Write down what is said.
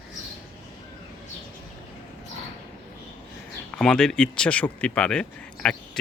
আমাদের ইচ্ছা শক্তি পারে একটি।